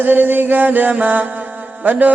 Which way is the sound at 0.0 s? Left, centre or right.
Right.